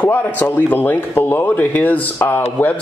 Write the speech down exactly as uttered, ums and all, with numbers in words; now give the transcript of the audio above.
Aquatics. I'll leave a link below to his uh, website.